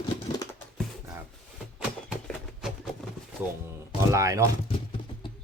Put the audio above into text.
นะครับ ส่งออนไลน์เนาะ